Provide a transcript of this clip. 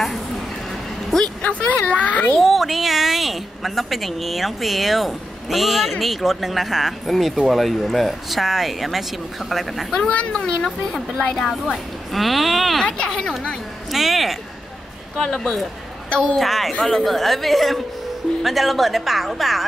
อุ้ยน้องฟิวเห็นลาย โอ้นี่ไง มันต้องเป็นอย่างนี้น้องฟิลนี่อีกรสหนึ่งนะคะ นั่นมีตัวอะไรอยู่อะแม่ ใช่เดี๋ยวแม่ชิมช็อกโกแลตกันนะ เพื่อนๆตรงนี้น้องฟิวเห็นเป็นลายดาวด้วย อืม แม่แกะให้หนูหน่อย นี่ ก้อนระเบิด ตู ใช่ก็ระเบิดแล้วพี่ฟิล์มมันจะระเบิดในปากหรือเปล่า?